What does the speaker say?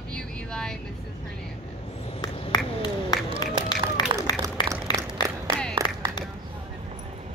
You, Eli, Mrs. Hernandez. Okay, so now tell everybody.